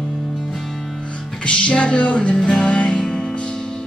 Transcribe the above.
Like a shadow in the night.